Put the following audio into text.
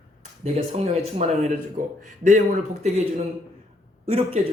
내게 성령의 충만한 은혜를 주고 내 영혼을 복되게 해주는, 의롭게 해주는.